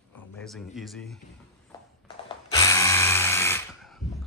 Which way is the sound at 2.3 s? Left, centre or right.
Centre.